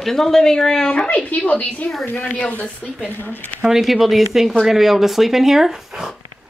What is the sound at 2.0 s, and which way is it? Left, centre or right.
Speech, left.